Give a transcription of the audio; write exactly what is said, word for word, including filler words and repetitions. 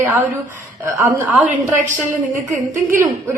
ആ ഒരു അന്ന് ആ ഒരു ഇന്ററാക്ഷനിൽ നിങ്ങൾക്ക് എന്തെങ്കിലും ഒരു.